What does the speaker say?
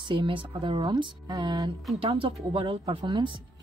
same as other ROMs. And in terms of overall performance,